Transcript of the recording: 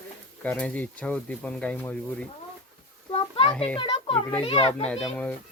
करण्याची इच्छा होती, पण काही मजबुरी आहे. इकडे जॉब नाही, त्यामुळे.